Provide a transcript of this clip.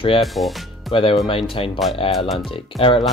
Airport, where they were maintained by Air Atlantique. Air